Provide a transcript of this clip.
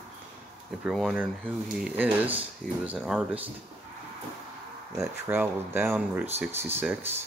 If you're wondering who he is, he was an artist that traveled down Route 66.